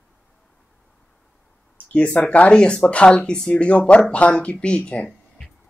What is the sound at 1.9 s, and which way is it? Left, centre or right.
Speech, left.